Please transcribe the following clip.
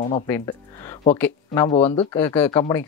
அப்படின்ட்டு. ஓகே, நம்ம வந்து கம்பெனி.